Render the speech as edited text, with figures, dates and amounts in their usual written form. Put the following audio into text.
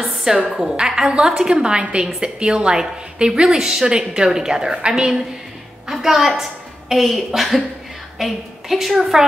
So cool. I love to combine things that feel like they really shouldn't go together. I mean, I've got a picture